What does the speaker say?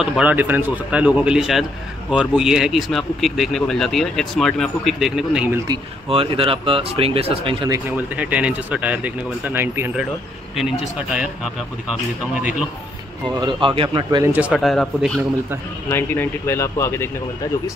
बड़ा डिफरेंस हो सकता है लोगों के लिए शायद, और वो ये है कि इसमें आपको किक देखने को मिल जाती है, एच स्मार्ट में आपको किक देखने को नहीं मिलती। और इधर आपका spring based suspension देखने को मिलते हैं, 10 इंचेस का टायर देखने को मिलता है, 90 100 और 10 इंचेस का टायर यहाँ पे आपको दिखा भी देता हूँ मैं, देख लो। और आगे अपना 12 इंचेस का टायर आपको देखने को मिलता है, 90 90 12 आपको आगे देखने को मिलता है, जो कि।